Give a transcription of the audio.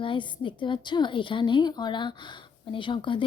Guys দেখতে পাচ্ছ এখানে ওরা মানে শঙ্করদেব।